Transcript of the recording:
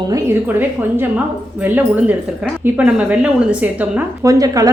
இது கூடவே கொஞ்சமாக வெள்ளை உளுந்து எடுத்துருக்கிறேன். இப்போ நம்ம வெள்ளை உளுந்து சேர்த்தோம்னா கொஞ்சம் கலர்.